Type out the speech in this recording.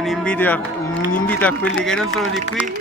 Un invito a quelli che non sono di qui.